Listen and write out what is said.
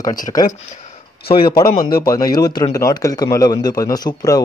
கிடச்சிருக்கு. ஸோ இந்த படம் வந்து பார்த்தீங்கன்னா 22 நாட்களுக்கு மேலே வந்து பார்த்தீங்கன்னா சூப்பராக.